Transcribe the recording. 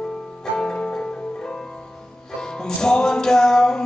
I'm falling down.